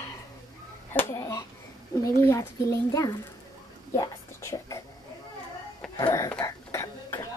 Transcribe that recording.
Okay, maybe you have to be laying down. Yeah, that's the trick.